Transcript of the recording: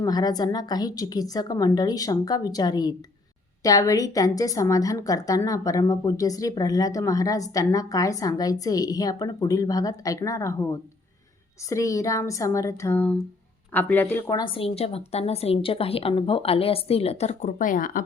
महाराजांना काही चिकित्सक मंडळी शंका विचारीत. त्यावेळी त्यांचे समाधान करताना परमपूज्य श्री प्रल्हाद महाराज त्यांना काय सांगायचे हे आपण पुढील भागात ऐकणार आहोत. श्रीराम समर्थ. आपल्यातील कोणा श्रींच्या भक्तांना श्रींचे काही अनुभव आले असतील तर कृपया.